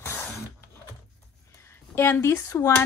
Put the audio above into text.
And this one